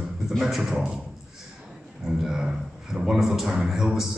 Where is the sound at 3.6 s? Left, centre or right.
Centre.